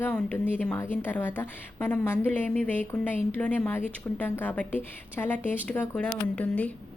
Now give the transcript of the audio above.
ఉంటుంది. ఇది మాగిన తర్వాత మనం మందులేమీ వేయకుండా ఇంట్లోనే మాగించుకుంటాం కాబట్టి చాలా టేస్ట్గా కూడా ఉంటుంది.